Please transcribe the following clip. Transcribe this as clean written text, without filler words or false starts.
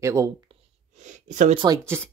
It will, so it's like just